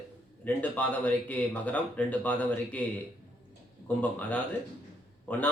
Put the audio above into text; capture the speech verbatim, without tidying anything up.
ரெண்டு பாதம் வரைக்கும் மகரம், ரெண்டு பாதம் வரைக்கும் கும்பம். அதாவது ஒன்றாம்.